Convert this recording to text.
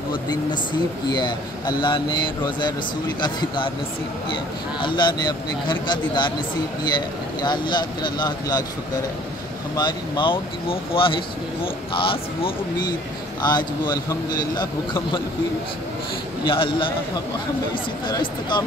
वो दिन नसीब किया है, अल्लाह ने रोज़ा रसूल का दीदार नसीब किया है, अल्लाह ने अपने घर का दीदार नसीब किया है। या अल्लाह तेरा लाख लाख शुक्र है। हमारी माओ की वो ख्वाहिश, वो आस, वो उम्मीद आज वो अल्हम्दुलिल्लाह मुकम्मल हुई। या अल्लाह हमें इसी तरह इस्तिक़ामत।